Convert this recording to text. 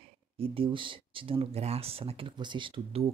E Deus te dando graça naquilo que você estudou.